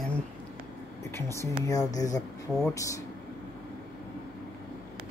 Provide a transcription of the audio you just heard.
And you can see here there is a ports.